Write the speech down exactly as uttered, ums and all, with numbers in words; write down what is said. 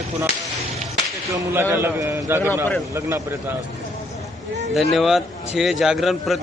पुन्हा प्रत्येक मुलाच्या लग्न जागरणा लग्नापर्यंत असते. धन्यवाद. हे जागरण प्र.